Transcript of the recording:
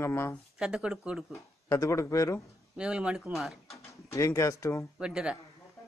అమ్మా? పెద్ద కొడుకు కొడుకు. పెద్ద కొడుకు పేరు? వేముల మణికుమార్. ఏం క్యాస్ట్? వడ్డెర.